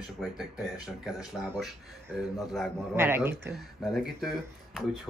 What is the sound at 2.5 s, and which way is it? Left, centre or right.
Speech, centre.